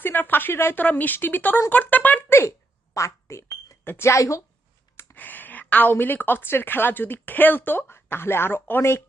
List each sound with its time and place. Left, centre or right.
0.0 s a woman's voice: left
1.7 s a sound: left
2.9 s a woman's voice: left
3.8 s speech: left
5.1 s a woman's voice: left
8.8 s speech: left